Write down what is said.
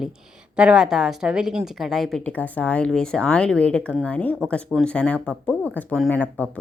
తర్వాత స్టవ్ వెలిగించి కడాయి పెట్టి కాస్త ఆయిల్ వేసి, ఆయిల్ వేడెక్కగానే ఒక స్పూన్ శనగపప్పు, ఒక స్పూన్ మినప్పప్పు.